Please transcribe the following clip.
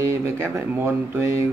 W đấy, Monte.